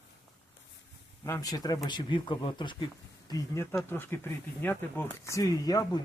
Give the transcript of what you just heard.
Нам ще треба, щоб гілка була трошки піднята, трошки припідняти, бо в цій яблуні.